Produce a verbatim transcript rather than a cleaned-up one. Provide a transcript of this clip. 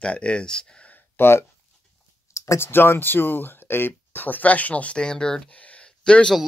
That is. But it's done to a professional standard. There's a